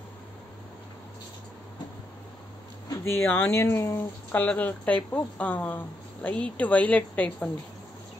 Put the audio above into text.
ఇది onion colour type, light violet type అండి.